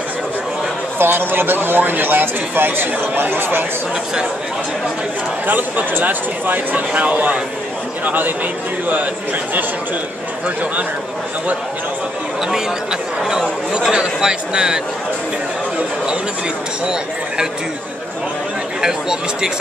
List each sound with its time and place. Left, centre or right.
0.9 s a man's voice: right
5.5 s speech: right
13.2 s speech: centre
18.8 s speech: centre